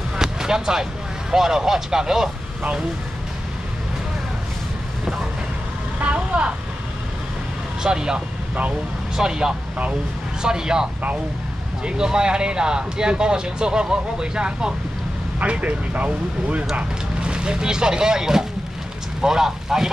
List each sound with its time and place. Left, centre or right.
0.2 s a sound: centre
1.3 s speech: centre
6.1 s speech: right
7.8 s speech: centre
15.3 s speech: right
17.2 s speech: right